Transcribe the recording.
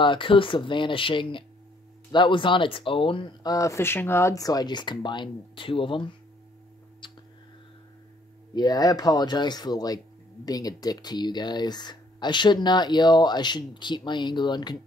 Curse of Vanishing. That was on its own fishing rod, so I just combined two of them. Yeah, I apologize for, like, being a dick to you guys. I should not yell. I should keep my anger